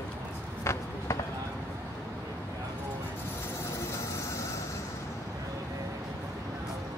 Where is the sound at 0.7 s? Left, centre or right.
Left.